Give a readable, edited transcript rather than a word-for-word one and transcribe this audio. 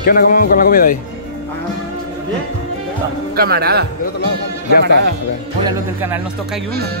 ¿Qué onda con la comida ahí? Bien. Camarada. Del otro lado, Ya está. Camarada. Okay. Oye, a los del canal nos toca ayuno.